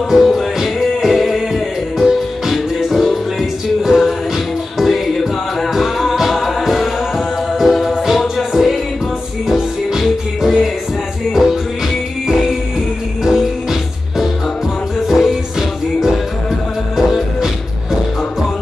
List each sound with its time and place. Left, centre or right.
0.1 s music: centre
1.1 s music: centre
3.8 s music: centre
4.7 s music: centre
13.2 s music: centre
16.9 s music: centre